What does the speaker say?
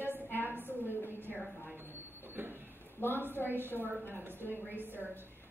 Just absolutely terrified me. Long story short, when I was doing research,